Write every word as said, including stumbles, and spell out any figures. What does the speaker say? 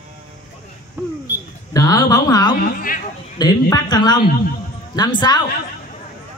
Đỡ bóng hỏng. Điểm Bắc Càng Long năm sáu.